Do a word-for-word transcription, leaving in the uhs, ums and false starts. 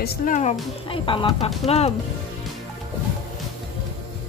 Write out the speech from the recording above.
Love. Ay, pamakak love.